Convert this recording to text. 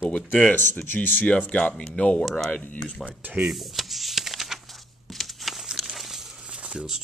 But with this, the GCF got me nowhere. I had to use my table. Okay, let's